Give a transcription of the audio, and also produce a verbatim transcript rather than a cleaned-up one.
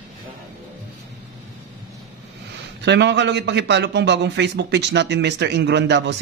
So yung mga kalugit, pakipalo pong bagong Facebook page natin, Mister Ingrown Davao.